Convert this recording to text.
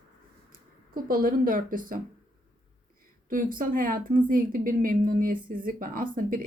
Kupaların dörtlüsü. Duygusal hayatınızla ilgili bir memnuniyetsizlik var. Aslında bir